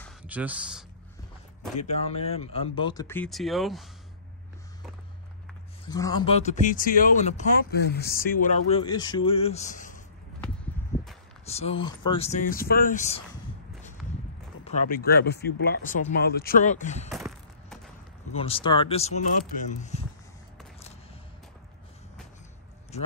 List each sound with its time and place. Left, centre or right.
0.2 s speech: centre
1.8 s speech: left; by 3.8 s centre
5.9 s speech: centre; by 10.0 s left
11.4 s speech: left
14.6 s speech: left
18.3 s speech: left
22.9 s a man's voice: left